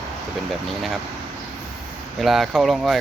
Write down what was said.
จะเป็นแบบนี้นะครับ เวลาเข้าร่องอ้อย